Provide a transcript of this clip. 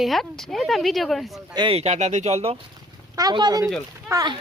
হাট, এই তো ভিডিও করে। এই তাড়াতাড়ি চল তো। আর কদিন চল।